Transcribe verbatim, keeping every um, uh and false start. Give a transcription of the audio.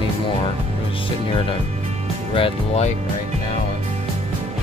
Anymore. We're sitting here at a red light right now.